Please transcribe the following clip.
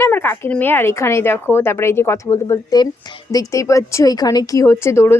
আমার কাকির মেয়ে। আর এখানে দেখো, তারপরে এই যে কথা বলতে বলতে দেখতেই পাচ্ছ এখানে কি হচ্ছে, দৌড়।